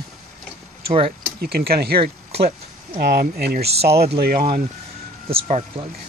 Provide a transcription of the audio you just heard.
To where you can kind of hear it clip, and you're solidly on the spark plug.